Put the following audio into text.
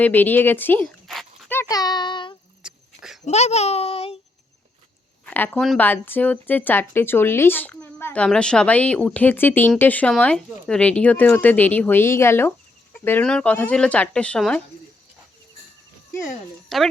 বেরিয়ে গেছি। Tata, bye bye. এখন বাজছে হচ্ছে 4:40। তো আমরা সবাই উঠেছি 3টের সময়, তো রেডি হতে হতে দেরি হয়েই গেল। বেরোনোর কথা ছিল 4টের সময়। কি হয়ে গেল?